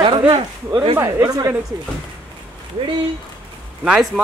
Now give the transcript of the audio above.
अरे वरुण भाई, एक सेकंड, एक second. Ready? Nice.